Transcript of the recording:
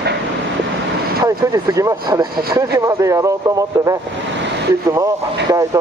はい、9時過ぎましたね。9時までやろうと思ってね、いつも街頭。